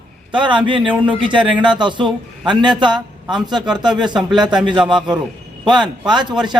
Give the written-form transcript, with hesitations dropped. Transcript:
तर आम्ही निवडणुकीच्या रिंगणात असू, अन्यथा आमचं कर्तव्य संपल्यात आम्ही जमा करू. पण 5 वर्ष.